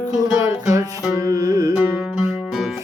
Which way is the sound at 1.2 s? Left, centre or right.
Right.